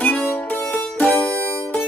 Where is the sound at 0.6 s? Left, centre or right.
Left.